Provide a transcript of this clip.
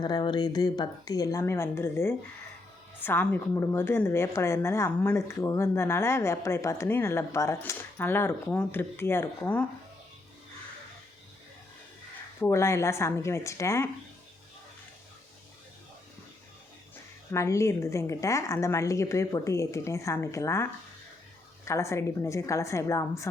ஒரு இது பக்தி எல்லாமே வந்துடுது. சாமி கும்பிடும்போது அந்த வேப்பிலை இருந்தாலே அம்மனுக்கு உகந்தனால வேப்பிலையை பார்த்தோன்னே நல்லா நல்லாயிருக்கும், திருப்தியாக இருக்கும். பூவெல்லாம் எல்லா சாமிக்கும் வச்சுட்டேன். மல்லி இருந்தது என்கிட்ட, அந்த மல்லிகை பூவே போட்டு ஏற்றிட்டேன் சாமிக்கெல்லாம். கலசம் ரெடி பண்ணி வச்சு கலசம் எவ்வளோ அம்சம்.